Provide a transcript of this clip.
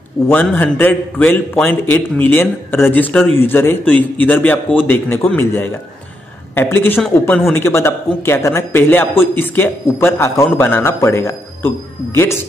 112.8 million register user है, तो इधर भी आपको देखने को मिल जाएगा। एप्लीकेशन ओपन होने के बाद आपको क्या करना है, पहले आपको इसके ऊपर अकाउंट बनाना पड़ेगा। तो गेट